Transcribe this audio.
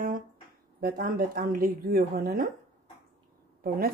በጣም በጣም ልዩ የሆነ ነው በእውነት።